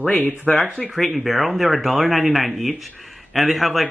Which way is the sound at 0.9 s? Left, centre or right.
Centre.